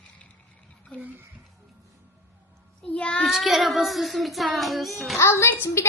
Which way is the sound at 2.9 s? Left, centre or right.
Centre.